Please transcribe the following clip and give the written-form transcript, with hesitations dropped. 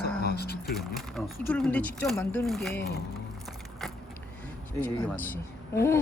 아, 수축 필름이요? 어, 이거를 근데 직접 만드는 게 예, 이게 않지. 만든. 오.